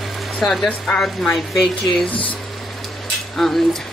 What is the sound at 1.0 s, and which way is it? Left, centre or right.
A woman's voice, centre.